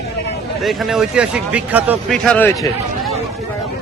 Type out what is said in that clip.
তো এখানে ঐতিহাসিক বিখ্যাত পিঠা রয়েছে।